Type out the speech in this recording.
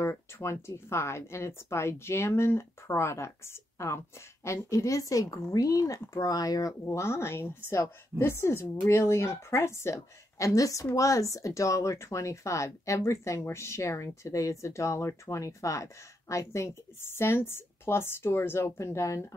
$25, and it's by Jammin Products. And it is a Greenbriar line, so this is really impressive. And this was $1.25. Everything we're sharing today is $1.25. I think since Plus Stores opened on